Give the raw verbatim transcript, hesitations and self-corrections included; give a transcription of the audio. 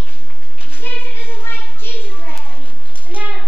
Santa doesn't like gingerbread. I mean, banana.